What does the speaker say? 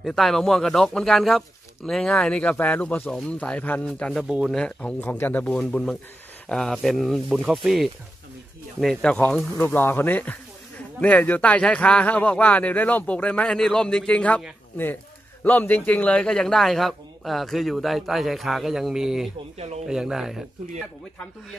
นี่ใต้มะม่วงกระดกเหมือนกันครับง่ายๆนี่กาแฟลูกผสมสายพันธุ์จันทบูรณ์นะฮะของจันทบูรณ์บุญ เป็นบุญคอฟฟี่ นี่เจ้าของรูปหล่อคนนี้ นี่อยู่ใต้ชายคาครับบอกว่านี่ได้ร่มปลูกได้ไหมอันนี้ร่มจริง ๆ ครับนี่ร่มจริง ๆ เลยก็ยังได้ครับคืออยู่ใต้ชายคาก็ยังมี ก็ยังได้ครับ ทุเรียนผมไปทำทุเรียน